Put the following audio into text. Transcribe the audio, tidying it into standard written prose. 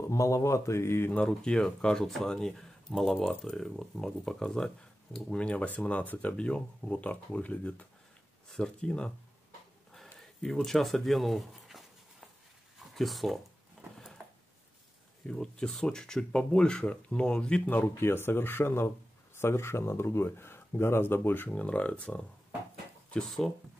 Маловаты, и на руке кажутся они маловатые. Вот могу показать. У меня 18 объем. Вот так выглядит Certina. И вот сейчас одену Tissot. И вот Tissot чуть-чуть побольше, но вид на руке совершенно, совершенно другой. Гораздо больше мне нравится Tissot.